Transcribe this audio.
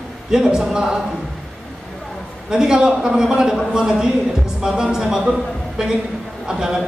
Dia nggak bisa mengelak lagi. Nanti kalau kapan-kapan ada pertemuan lagi, ada kesempatan saya matur, pengen ada lab.